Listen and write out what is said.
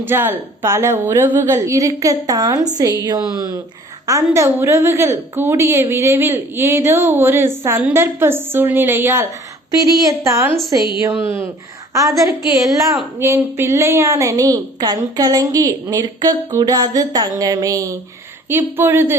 என்றால் பல உறவுகள் இருக்கத்தான் செய்யும். அந்த உறவுகள் கூடிய விரைவில் ஏதோ ஒரு சந்தர்ப்ப சூழ்நிலையால் பிரியத்தான் செய்யும். அதற்கு எல்லாம் என் பிள்ளையான நீ கண்கலங்கி நிற்கக்கூடாது தங்கமே. இப்பொழுது.